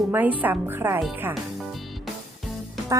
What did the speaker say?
ไม่ซ้ำใครค่ะ